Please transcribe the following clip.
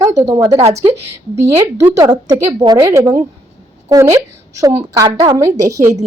তো তোমাদের আজকে বিয়ের দু তরফ থেকে বরের এবং কনের কার্ডটা আমি দেখিয়ে দিলাম।